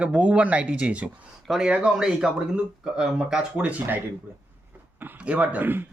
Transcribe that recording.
বহুবার নাইটি চেয়েছো, কারণ এর আগেও আমরা এই কাপড়ে কিন্তু কাজ করেছি নাইটির উপরে। এবার দেখো।